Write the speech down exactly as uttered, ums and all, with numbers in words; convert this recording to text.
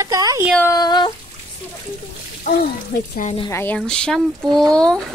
Tayo. Oh, wait sana ayang shampoo.